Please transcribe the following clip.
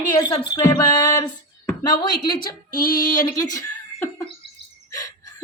Dear subscribers, నవ్వు ఇక్లిచు ఈ ఎనిక్లిచు.